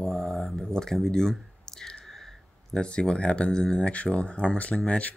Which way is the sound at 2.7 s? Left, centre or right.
Centre.